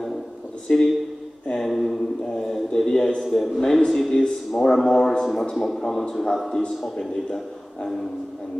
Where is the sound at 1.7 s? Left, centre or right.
Centre.